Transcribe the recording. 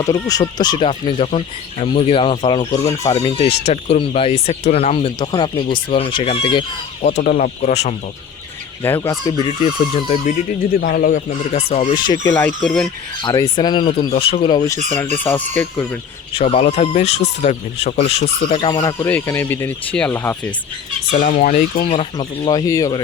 কতটুকু সত্য সেটা আপনি যখন মুরগি লালন পালন করবেন, ফার্মিংটা স্টার্ট করবেন বা এই সেক্টরে নামবেন, তখন আপনি বুঝতে পারবেন সেখান থেকে কতটা লাভ করা সম্ভব। যাই হোক, আজকে ভিডিওটি এ পর্যন্ত। ভিডিওটি যদি ভালো লাগে আপনাদের কাছে অবশ্যই একটি লাইক করবেন, আর এই চ্যানেলে নতুন দর্শক হলে অবশ্যই চ্যানেলটি সাবস্ক্রাইব করবেন। সব ভালো থাকবেন, সুস্থ থাকবেন। সকলের সুস্থতা কামনা করে এখানে বিদায় নিচ্ছি। আল্লাহ হাফিজ। আসসালামু আলাইকুম রহমতুল্লাহি।